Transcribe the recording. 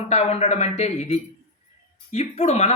ఉండడం అంటే ఇది. ఇప్పుడు మనం.